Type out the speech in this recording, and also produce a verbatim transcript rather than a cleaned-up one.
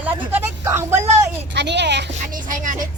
แล้วนี่ก็ได้กล่องเบ้อเร่ออีก อันนี้แอร์ อันนี้ใช้งานได้